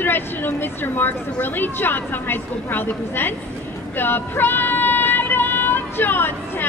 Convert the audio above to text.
Direction of Mr. Mark Cirilli, Johnstown High School proudly presents the Pride of Johnstown.